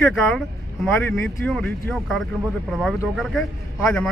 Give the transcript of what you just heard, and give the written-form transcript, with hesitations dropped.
के कारण हमारी नीतियों, रीतियों, कार्यक्रमों से प्रभावित होकर के आज हमारे।